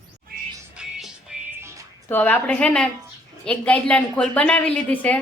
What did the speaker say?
તો હવે આપણે છે ને એક ગાઈડલાઈન ખોલ બનાવી લીધી છે.